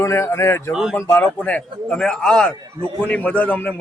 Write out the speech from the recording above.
અને જરૂરમંદ બાળકોને તમે આ લોકોની મદદ અમને.